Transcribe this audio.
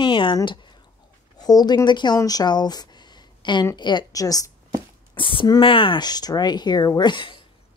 Hand holding the kiln shelf, and it just smashed right here where.